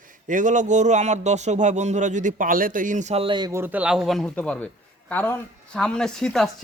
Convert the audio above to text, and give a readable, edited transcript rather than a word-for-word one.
এগুলো গরু আমার দর্শক ভাই বন্ধুরা যদি পালে তো ইনশাল্লাহ এই গরুতে লাভবান হতে পারবে, কারণ সামনে শীত আসছে।